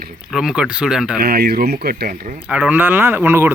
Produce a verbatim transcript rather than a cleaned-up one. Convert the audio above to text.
రొమ్ము కట్టు సూడి అంటారు. ఆ, ఇది రొమ్ము కట్టు అంటారు. ఆడ ఉండాలన్నా ఉండకూడదు.